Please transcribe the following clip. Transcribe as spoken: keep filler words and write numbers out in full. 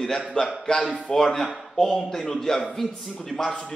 Direto da Califórnia, ontem, no dia vinte e cinco de março de